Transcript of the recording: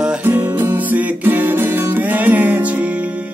है उनसे कहने में जी।